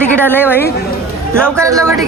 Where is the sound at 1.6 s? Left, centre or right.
Centre.